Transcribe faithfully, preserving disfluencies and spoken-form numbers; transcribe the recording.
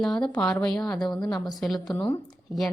இல்லாத பார்வையாக அதை வந்து நம்ம செலுத்தணும்.